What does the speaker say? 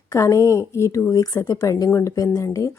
కానీ ఈ 2 వీక్స్ అయితే పెండింగ్ ఉండిపోయిందండి.